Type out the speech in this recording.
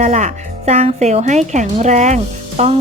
ระ สร้างเซลล์ให้แข็งแรง ป้อง